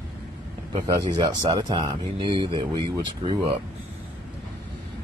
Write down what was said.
Because he's outside of time. He knew that we would screw up.